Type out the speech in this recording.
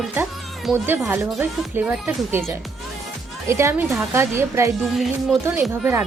মধ্যে ভালোভাবে একটু ফ্লেভারটা ঢুকে যায়। এটা আমি ঢাকা দিয়ে প্রায় 2 মিনিট মতন এভাবে রান্না।